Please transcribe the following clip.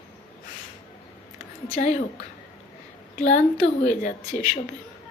যাই হোক, ক্লান্ত হয়ে যাচ্ছে এসবে।